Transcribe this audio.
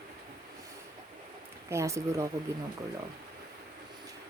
Kaya siguro ako ginugulo.